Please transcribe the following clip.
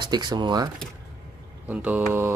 Plastik semua. Untuk